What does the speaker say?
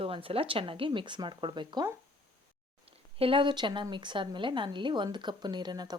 ಒಂದ್ಸಲ ಚೆನ್ನಾಗಿ ಮಿಕ್ಸ್ ಮಾಡಿಕೊಡ್ಬೇಕು. ಎಲ್ಲದು ಚೆನ್ನಾಗಿ ಮಿಕ್ಸ್ ಆದಮೇಲೆ ನಾನಿಲ್ಲಿ 1 ಕಪ್ ನೀರನ್ನು.